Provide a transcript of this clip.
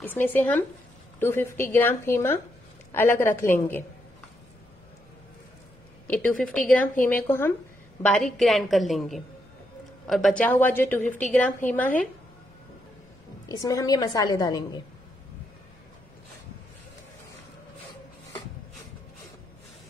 इसमें से हम 250 ग्राम खीमा अलग रख लेंगे। ये 250 ग्राम खीमे को हम बारीक ग्राइंड कर लेंगे और बचा हुआ जो 250 ग्राम खीमा है इसमें हम ये मसाले डालेंगे।